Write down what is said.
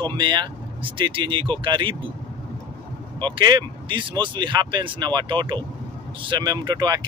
Somea state yenye iko karibu. Okay, this mostly happens na watoto. Tuseme mtoto wa.